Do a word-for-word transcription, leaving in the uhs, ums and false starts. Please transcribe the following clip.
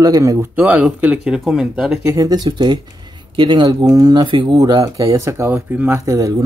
Que me gustó. Algo que les quiero comentar es que, gente, si ustedes quieren alguna figura que haya sacado Spin Master de alguna